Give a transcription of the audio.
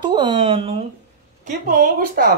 Ano. Que bom, Gustavo.